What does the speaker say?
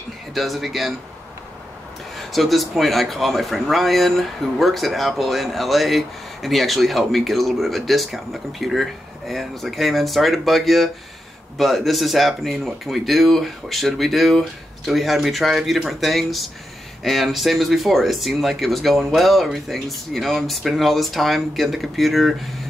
It does it again. So at this point, I call my friend Ryan, who works at Apple in LA, and he actually helped me get a little bit of a discount on the computer. And I was like, hey man, sorry to bug you, but this is happening. What can we do? What should we do? So he had me try a few different things, and same as before, it seemed like it was going well. Everything's, you know, I'm spending all this time getting the computer.